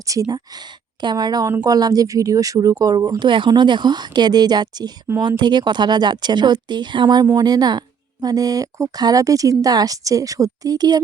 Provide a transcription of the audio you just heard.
না। ক্যামেরাটা অন করলাম যে ভিডিও শুরু করব, তো এখনও দেখো কেঁদেই যাচ্ছি, মন থেকে কথাটা যাচ্ছে না। সত্যি আমার মনে না মানে খুব খারাপই চিন্তা আসছে, সত্যিই কি আমি।